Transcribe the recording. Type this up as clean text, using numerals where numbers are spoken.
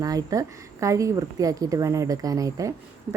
നന്നായിട്ട് കഴുകി വൃത്തിയാക്കിയിട്ട് വേണം എടുക്കാനായിട്ട്. അപ്പോൾ